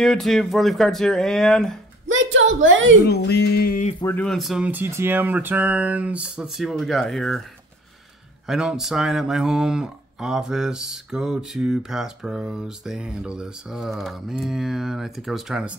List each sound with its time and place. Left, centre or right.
0.0 s speech: centre
2.0 s speech: right
3.1 s a sound: left
4.0 s speech: centre
8.5 s speech: centre